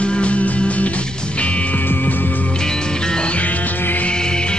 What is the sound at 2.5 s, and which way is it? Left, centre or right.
Music, centre.